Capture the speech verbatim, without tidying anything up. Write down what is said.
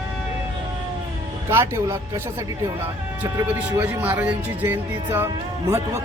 का ठेवला, कशासाठी ठेवला, छत्रपती शिवाजी महाराजांची जयंतीचं महत्त्व.